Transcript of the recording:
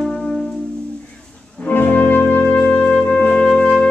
(no speech)